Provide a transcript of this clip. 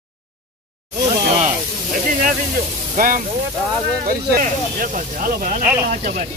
હા. કામ. હાલો ભાઈ, હાલો ભાઈ.